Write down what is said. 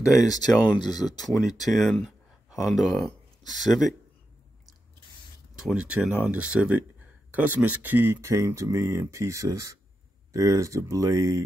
Today's challenge is a 2010 Honda Civic. 2010 Honda Civic. Customer's key came to me in pieces. There's the blade.